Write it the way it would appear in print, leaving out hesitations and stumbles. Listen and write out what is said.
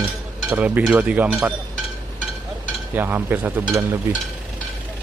Terlebih 234 yang hampir satu bulan lebih.